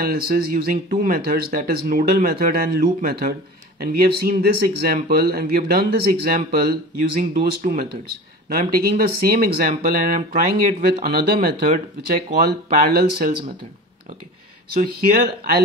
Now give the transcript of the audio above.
Analysis using two methods, that is nodal method and loop method, and we have seen this example and we have done this example using those two methods. Now I'm taking the same example and I'm trying it with another method which I call parallel cells method. Okay, so here I'll